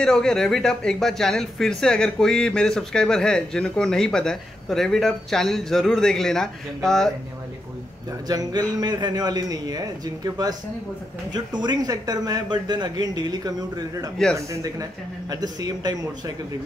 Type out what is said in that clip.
रहोगे Revit up. एक बार channel फिर से, अगर कोई मेरे सब्सक्राइबर है जिनको नहीं पता है तो रेविट अप चैनल ज़रूर देख लेना। जंगल में रहने वाले कोई जंगल में रहने वाले नहीं है, जिनके पास जो टूरिंग सेक्टर में है, but then again daily commute related आपको कंटेंट देखना है, at the same time motorcycle review.